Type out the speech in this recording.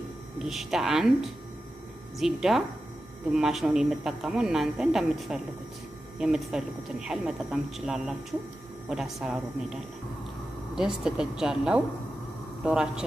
قشطة አንድ፣ زبدة ግማሽ ነው የምጠቀመው። እናንተ የምትፈልጉትን ያህል መጠቀም ትችላላችሁ። ወደ አሰራሩ እንሄዳለን። ድስት ጥጃለው። ዶሯችን።